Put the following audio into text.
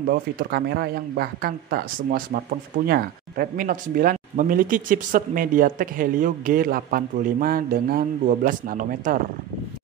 Membawa fitur kamera yang bahkan tak semua smartphone punya. Redmi Note 9 memiliki chipset MediaTek Helio G85 dengan 12 nanometer.